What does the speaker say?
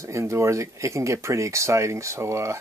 Indoors, it can get pretty exciting. So